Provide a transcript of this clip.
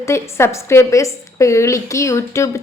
Subscribers പേളിക്ക് YouTube.